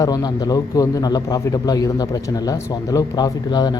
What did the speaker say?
வந்து அந்தளவுக்கு வந்து நல்லா ப்ராஃபிட்டபுளாக இருந்தால் பிரச்சனை இல்லை. ஸோ அந்தளவுக்கு ப்ராஃபிட் இல்லாத.